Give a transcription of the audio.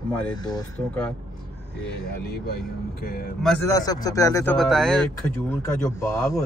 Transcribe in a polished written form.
हमारे दोस्तों का, ये अली भाई उनके मज़रा सबसे पहले तो बताएं। ये खजूर का जो बाग।